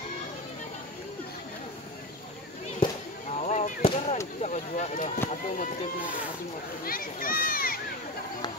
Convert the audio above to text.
Awak oke kan rancak baju awak dah. Ado motif, motif-motif lah.